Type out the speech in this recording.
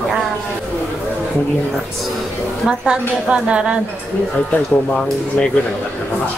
いやー、またねばならぬ。大体5万目ぐらいだったかな。